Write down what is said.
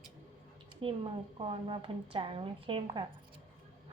ซิมเบิ่งก่อนว่าเพิ่นจางหรือเค็มค่ะ